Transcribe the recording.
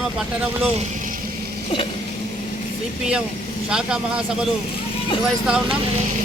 పట్టణంలో సిపిఎం శాఖ మహాసభలు నిర్వహిస్తూ ఉన్నాం.